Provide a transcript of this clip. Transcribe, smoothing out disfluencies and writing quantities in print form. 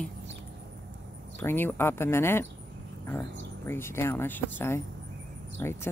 Bring you up a minute, or raise you down, I should say. Right to